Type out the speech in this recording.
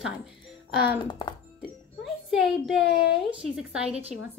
Time. Hi, Zabe. She's excited. She wants to